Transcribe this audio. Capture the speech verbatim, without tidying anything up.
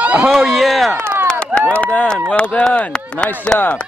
Oh, yeah. Well done, well done. Nice job.